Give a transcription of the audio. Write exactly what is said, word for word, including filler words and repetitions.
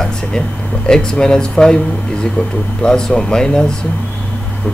Bunsen, eh? X minus five is equal to plus or minus.